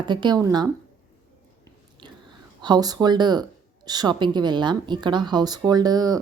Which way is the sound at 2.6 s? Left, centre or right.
Centre.